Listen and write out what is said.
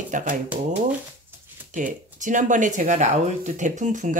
이따가 이거 이렇게 지난번에 제가 라울도 대품.